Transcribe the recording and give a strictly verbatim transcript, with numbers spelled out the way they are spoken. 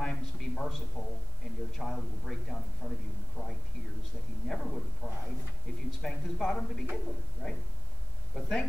Be merciful, and your child will break down in front of you and cry tears that he never would have cried if you'd spanked his bottom to begin with, right? But thank